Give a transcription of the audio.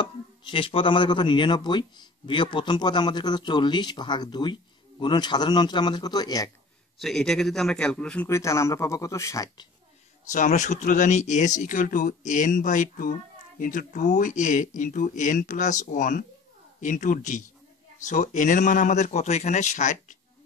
শেষ পদ আমাদের কত? 99, বিয়োগ প্রথম পদ আমাদের কত? 40 ভাগ 2 গুণন সাধারণ অন্তর আমাদের কত? 1। সো এটাকে যদি আমরা ক্যালকুলেশন করি, তাহলে আমরা পাবো কত? 60। সো আমরা সূত্র জানি S equal to n by 2 into 2a into n plus 1 into d। So n এর মান আমাদের কত এখানে? 60।